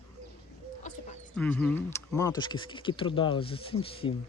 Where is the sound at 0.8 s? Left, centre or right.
Centre.